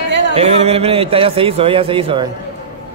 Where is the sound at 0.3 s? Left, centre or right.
Right.